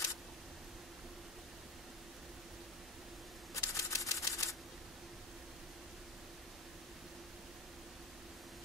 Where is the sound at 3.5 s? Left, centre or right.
Left.